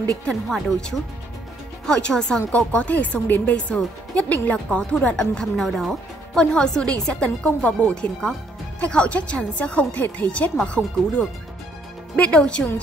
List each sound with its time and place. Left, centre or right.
0.3 s speech: centre